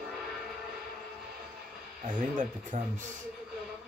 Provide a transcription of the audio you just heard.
I think that becomes.